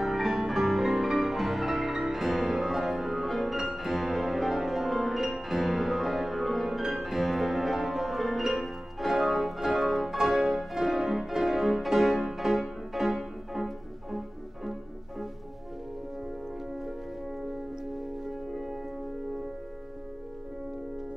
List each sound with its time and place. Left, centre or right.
0.0 s music: centre